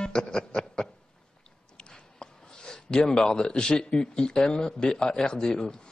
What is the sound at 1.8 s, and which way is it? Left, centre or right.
Speech, left.